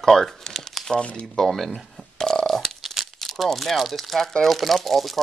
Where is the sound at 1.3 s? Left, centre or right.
Centre.